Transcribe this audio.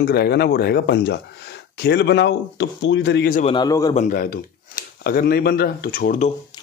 रहेगा ना वो रहेगा पंजा। खेल बनाओ तो पूरी तरीके से बना लो अगर बन रहा है तो, अगर नहीं बन रहा तो छोड़ दो।